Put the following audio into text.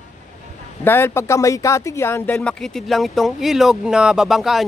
Dahil pagka may katig yan, dahil makitid lang itong ilog na babangkaan.